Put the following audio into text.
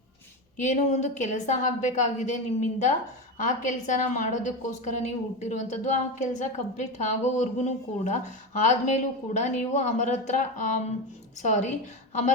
ಏನೋ ಒಂದು ಕೆಲಸ ಆಗಬೇಕಾಗಿದೆ ನಿಮ್ಮಿಂದ. ಆ ಕೆಲಸನ ಮಾಡೋದಕ್ಕೋಸ್ಕರ ನೀವು ಹುಟ್ಟಿರುವಂಥದ್ದು. ಆ ಕೆಲಸ ಕಂಪ್ಲೀಟ್ ಆಗೋವರೆಗೂ ಕೂಡ, ಆದಮೇಲೂ ಕೂಡ ನೀವು ಅಮರತ್ರ, ಸಾರಿ.